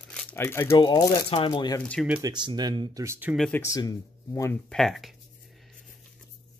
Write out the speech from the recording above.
I go all that time only having two mythics, and then there's two mythics in one pack.